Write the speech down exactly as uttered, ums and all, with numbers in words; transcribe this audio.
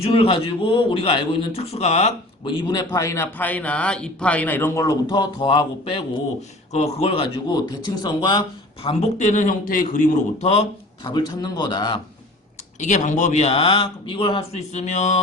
기준을 가지고 우리가 알고 있는 특수각 뭐 이분의 파이나 파이나 이파이나 이런 걸로부터 더하고 빼고 그- 그걸 가지고 대칭성과 반복되는 형태의 그림으로부터 답을 찾는 거다. 이게 방법이야. 이걸 할 수 있으면.